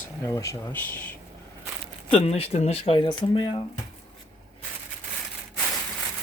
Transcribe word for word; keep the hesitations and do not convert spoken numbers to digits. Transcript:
Yavaş yavaş. Tınış tınış kaynasın mı ya?